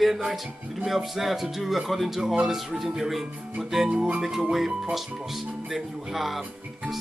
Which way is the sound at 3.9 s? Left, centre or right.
Right.